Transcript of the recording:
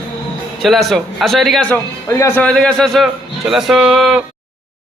চলে আসো, আসো, এদিকে আসো, ওদিকে আসো, এদিকে আসো, আসো, চলে আসো।